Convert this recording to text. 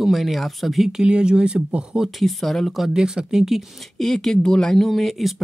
तो मैंने आप सभी के लिए जो है इसे बहुत ही सरल कर देख सकते हैं कि एक एक दो लाइनों में इस।